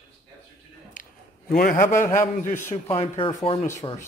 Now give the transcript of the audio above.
You want to, how about have them do supine piriformis first?